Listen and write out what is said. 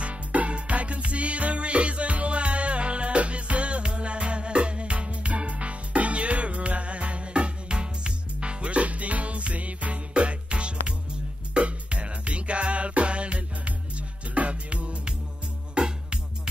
I can see the reason why our love is alive. In your eyes, we're drifting safely back to shore. And I think I'll finally learn to love you more.